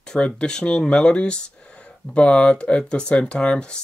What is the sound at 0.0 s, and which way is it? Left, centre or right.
Speech, centre.